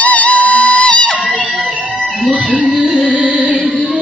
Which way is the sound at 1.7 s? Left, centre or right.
Right.